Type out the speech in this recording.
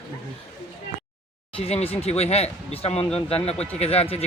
CG machine ঠিক হই, হ্যাঁ, বিশ্রামগঞ্জ জানি না কই থেকে যে আনছে।